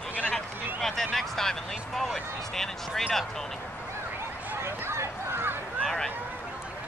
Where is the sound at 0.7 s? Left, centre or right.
Centre.